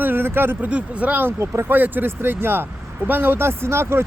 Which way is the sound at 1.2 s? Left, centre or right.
Right.